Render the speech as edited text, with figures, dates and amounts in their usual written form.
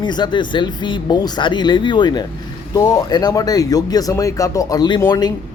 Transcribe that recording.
સાથે સેલ્ફી બહુ સારી લેવી હોય ને, તો એના માટે યોગ્ય સમય કાં તો અર્લી મોર્નિંગ.